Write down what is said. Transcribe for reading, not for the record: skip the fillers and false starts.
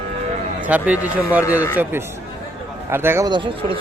26 December 2024। আর দেখাবো দর্শক ছোট।